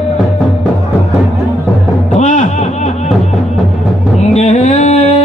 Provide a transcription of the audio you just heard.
ખમા.